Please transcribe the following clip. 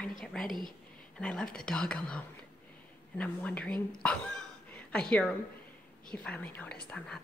Trying to get ready, and I left the dog alone. And I'm wondering, oh, I hear him. He finally noticed I'm not.